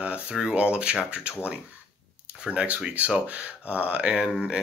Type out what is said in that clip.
through all of chapter 20 for next week. So, and